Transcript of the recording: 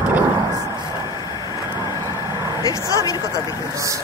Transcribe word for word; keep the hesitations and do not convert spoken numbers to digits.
で、普通は見ることはできると思います。